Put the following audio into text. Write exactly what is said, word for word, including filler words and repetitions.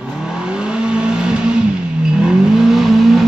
(no speech)